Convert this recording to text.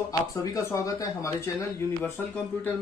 आप सभी का स्वागत है हमारे channel universal computer.